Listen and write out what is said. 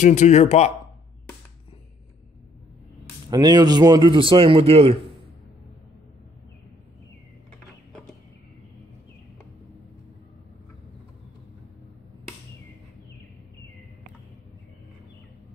Until you hear pop. And then you'll just want to do the same with the other.